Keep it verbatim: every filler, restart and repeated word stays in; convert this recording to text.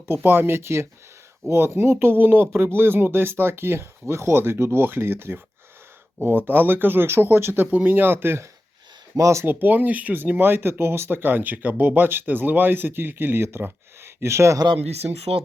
По пам'яті. От, ну то воно приблизно десь так і виходить до двох літрів. От, але кажу, якщо хочете поміняти масло повністю, знімайте того стаканчика, бо, бачите, зливається тільки літра. І ще грам вісімсот.